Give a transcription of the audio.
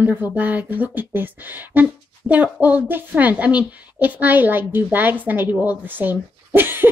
Wonderful bag. Look at this. And they're all different. I mean, if I like do bags, then I do all the same.